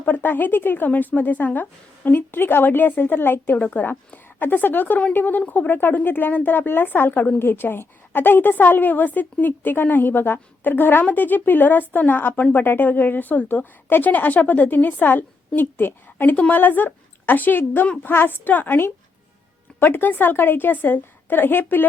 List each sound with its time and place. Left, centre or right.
0.0 s speech: left
16.3 s speech: left
16.6 s a woman's voice: left